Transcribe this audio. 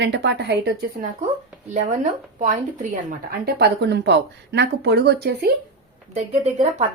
Front part height వచ్చేసి నాకు 11.3 అనమాట, అంటే 11.25. నాకు పొడుగు వచ్చేసి దగ్గర దగ్గర.